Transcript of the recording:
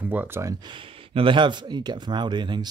Workzone. You know, they have, you get from Aldi and things.